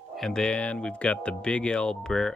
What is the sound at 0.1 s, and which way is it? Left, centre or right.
Speech, centre.